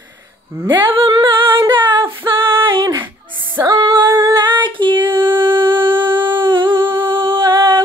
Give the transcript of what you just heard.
Never mind, I'll find someone like you. I